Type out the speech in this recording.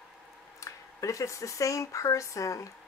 But if it's the same person,